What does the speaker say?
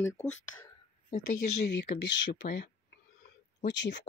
Куст — это ежевика бесшипая. Очень вкусная.